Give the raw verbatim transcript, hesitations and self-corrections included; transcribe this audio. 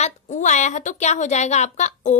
उ आया है तो क्या हो जाएगा आपका ओ।